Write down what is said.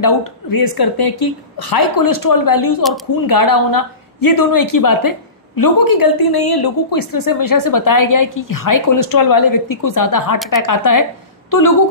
Doubt raise करते हैं कि high cholesterol values और खून गाढ़ा होना ये दोनों एक ही बात है। लोगों की गलती नहीं है, लोगों को इस तरह से हमेशा से बताया गया है कि हाई कोलेस्ट्रॉल वाले व्यक्ति को ज़्यादा हार्ट अटैक आता है, तो लोगों